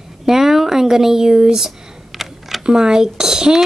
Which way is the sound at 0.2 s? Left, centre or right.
Centre.